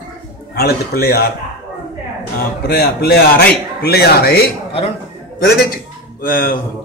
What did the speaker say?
ஆலத்து பிள்ளையார், பிள்ளையாரை பிரதிஷ்டை.